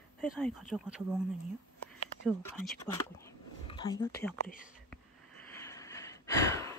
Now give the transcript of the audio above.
회사에 가져가서 먹는 이유? 그리고 간식 바구니, 다이어트 약도 있어요.